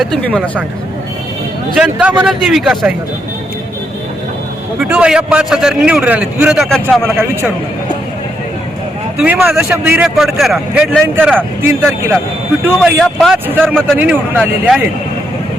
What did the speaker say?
तुम्ही मला सांगा. जनता म्हणाल ती विकास आहे इथं. पिटू भैया 5000 निवडून आलेत. विरोधकांचा आम्हाला काय विचारू नका. तुम्ही माझा शब्दही रेकॉर्ड करा, हेडलाईन करा, 3 तारखेला पिटू भैया 5000 मतांनी निवडून आलेले आहेत.